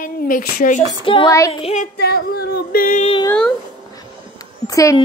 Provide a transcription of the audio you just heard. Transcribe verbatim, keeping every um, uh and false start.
Make sure you like, Subscribe and hit that little bell. To.